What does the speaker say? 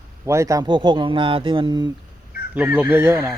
ไว้ตามพวกโคกหนองนาที่มัน ลมๆเยอะๆนะ